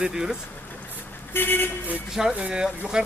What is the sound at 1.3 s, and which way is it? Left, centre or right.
Speech, left.